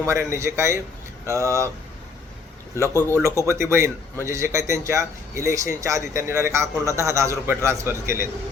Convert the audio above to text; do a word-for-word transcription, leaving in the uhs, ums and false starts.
कुमार यांनी जे काही अं, लको लखोपती बहीण, म्हणजे जे काही त्यांच्या इलेक्शनच्या आधी त्यांनी डायरेक्ट अकाउंटला दहा दहा हजार रुपये ट्रान्सफर केलेत.